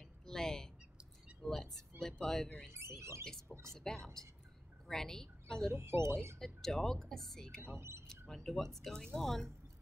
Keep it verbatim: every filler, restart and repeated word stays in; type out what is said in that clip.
Blair. Let's flip over and see what this book's about. Granny, a little boy, a dog, a seagull. Wonder what's going on.